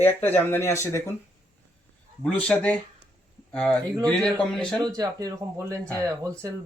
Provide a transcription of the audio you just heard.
এই একটা জামদানি আসছে দেখুন, ব্লুর সাথে গ্রিনের কম্বিনেশন। যে আপনি এরকম বললেন যে হোলসেল।